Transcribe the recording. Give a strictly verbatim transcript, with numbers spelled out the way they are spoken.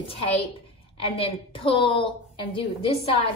Tape and then pull and do this side.